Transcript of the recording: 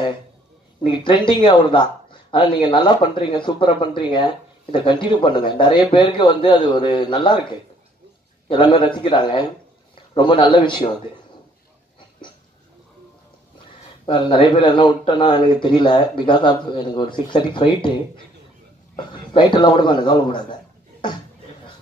இன்னைக்கு ட்ரெண்டிங்கே அவர் தான். ஆனால் நீங்கள் நல்லா பண்ணுறீங்க, சூப்பராக பண்ணுறீங்க. இதை கண்டினியூ பண்ணுங்க. நிறைய பேருக்கு வந்து அது ஒரு நல்லா இருக்கு, எல்லாமே ரசிக்கிறாங்க. ரொம்ப நல்ல விஷயம் அது. வேறு நிறைய பேர் என்ன விட்டேன்னா எனக்கு தெரியல. Because of எனக்கு ஒரு 6:30 ஃப்ளைட்டெல்லாம் விட மாட்டேன், கவலைப்படாத.